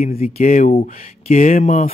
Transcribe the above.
Δικαίου και αίμα.